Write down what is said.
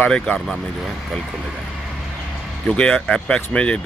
सारे कारनामे जो हैं कल खोले जाएंगे, क्योंकि एपेक्स में ये।